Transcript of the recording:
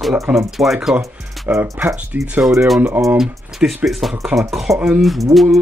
Got that kind of biker patch detail there on the arm. This bit's like a kind of cotton wool.